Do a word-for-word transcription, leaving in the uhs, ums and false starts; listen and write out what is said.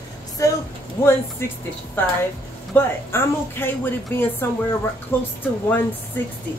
So one sixty-five, but I'm okay with it being somewhere close to one sixty.